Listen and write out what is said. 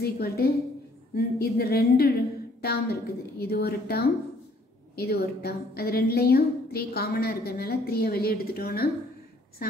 Equal to இது ரெண்டு term இருக்குது, இது ஒரு டேர்ம், இது ஒரு டேர்ம். அது ரெண்டுலேயும் 3 காமனாக இருக்கிறதுனால 3யை வெளியே எடுத்துட்டோன்னா.